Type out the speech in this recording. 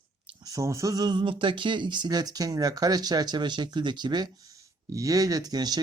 Sonsuz uzunluktaki X iletken ile kare çerçeve şekildeki gibi Y iletken.